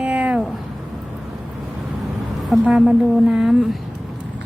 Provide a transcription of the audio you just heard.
ว พามาดูน้ำ